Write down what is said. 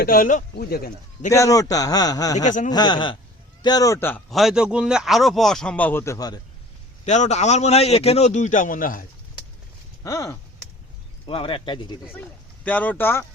এটা হলো ওই দেখেন, 13টা। হ্যাঁ হ্যাঁ। দেখেছেন? হ্যাঁ হ্যাঁ, 13টা। হয়তো গুনলে আরো পাওয়া সম্ভব হতে পারে। 13টা আমার মনে হয়, এখানেও দুইটা মনে হয়। হ্যাঁ, ও আমরা একটাই দেখে দিয়েছি। 13টা।